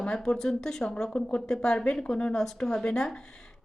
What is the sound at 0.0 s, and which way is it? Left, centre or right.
A woman's voice, centre.